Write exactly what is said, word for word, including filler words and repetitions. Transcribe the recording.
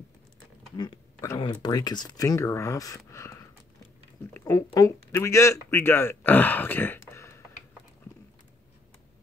I don't want to break his finger off. Oh, oh, did we get it? We got it. Oh, okay.